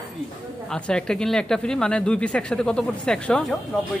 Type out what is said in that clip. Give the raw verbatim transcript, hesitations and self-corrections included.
আচ্ছা, একটা কিনলে একটা ফ্রি, মানে দুই পিস একসাথে কত পড়তেছে? একশো নব্বই।